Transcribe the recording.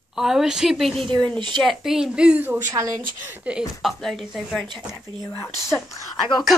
I was too busy doing the Jet Beanboozle challenge that is uploaded, so go and check that video out. So I got a